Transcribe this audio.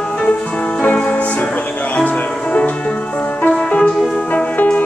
Super legato.